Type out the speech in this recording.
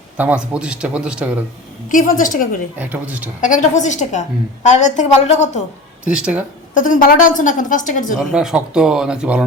দাম আছে 25 টাকা, 50 টাকা করে। কি 50 টাকা করে? একটা 25 টাকা। এক একটা 25 টাকা। আর এর থেকে ভালোটা কত? 30 টাকা। তো তুমি ভালোটা আনছো না কেন 5 টাকার জন্য? ভালোটা শক্ত নাকি ভালো?